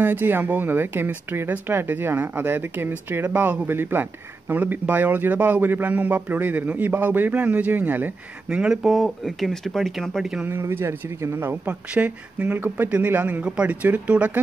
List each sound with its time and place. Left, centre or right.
0.0 s speech: right
8.5 s speech: centre
8.8 s speech: centre
10.5 s speech: right
11.6 s speech: right